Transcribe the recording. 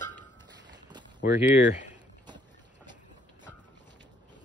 We're here.